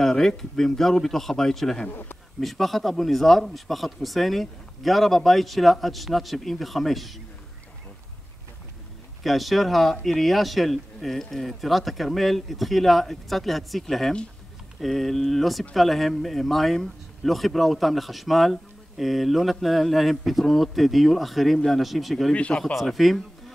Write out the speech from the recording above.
ריק והם גרו בתוך הבית שלהם. משפחת אבו ניזאר, משפחת חוסייני, גרה בבית שלה עד שנת 75. כאשר העירייה של טירת הכרמל התחילה קצת להציק להם, לא סיפקה להם מים, לא חיברה אותם לחשמל, לא נתנה להם פתרונות דיור אחרים לאנשים שגרים בתוך הצריפים.